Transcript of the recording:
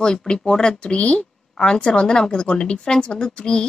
So இப்படி போடுற 3 answer வந்து நமக்கு இதுக்கு ஒரு டிஃப்ரென்ஸ் வந்து 3.